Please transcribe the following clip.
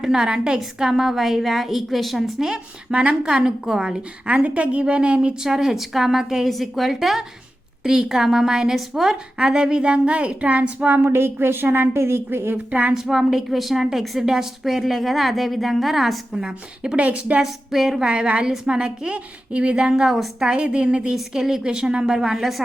అంటున్నారు. అంటే X comma why ఈక్వేషన్స్ని మనం కనుక్కోవాలి. అందుకే గివెన్ ఏమి ఇచ్చారు? H comma k is equal to 3 comma -4. అదేవిధంగా ట్రాన్స్ఫార్మ్డ్ ఈక్వేషన్ అంటే ఇది ట్రాన్స్ఫార్మ్డ్ ఈక్వేషన్ అంటే ఎక్స్ డాష్ స్క్వేర్లే కదా, అదే విధంగా రాసుకున్నాం. ఇప్పుడు X dash square values మనకి ఈ విధంగా వస్తాయి. దీన్ని తీసుకెళ్ళి ఈక్వేషన్ నెంబర్ 1లో.